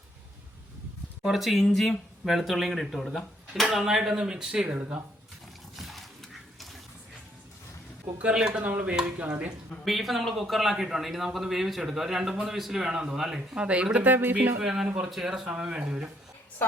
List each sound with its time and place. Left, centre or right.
1.2 s speech: centre
5.7 s dog: centre
8.2 s a man's voice: centre
9.8 s a man's voice: centre; by 14.3 s right
14.6 s a man's voice: centre